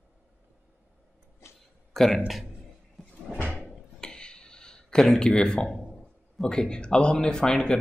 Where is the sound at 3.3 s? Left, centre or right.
Centre.